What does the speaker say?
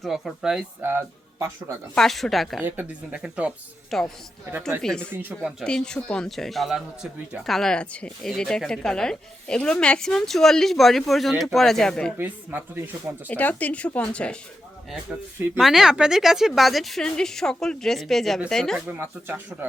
Offer price 500 টাকা। 500 টাকা। এই একটা ডিজাইন দেখেন, টপস। টপস। এটা প্রাইস থাকবে 350। 350। কালার হচ্ছে দুইটা। কালার আছে, এই যেটা একটা কালার। এগুলো ম্যাক্সিমাম 44 বডি পর্যন্ত পরা যাবে। পিস মাত্র 350। এটাও 350। একটা থ্রি। মানে আপনাদের কাছে বাজেট ফ্রেন্ডলি সকল ড্রেস পেয়ে যাবে, তাই না? থাকবে মাত্র 400 টাকা।